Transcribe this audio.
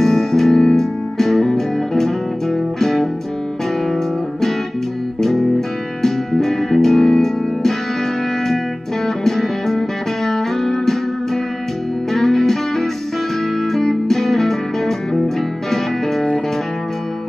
(no speech)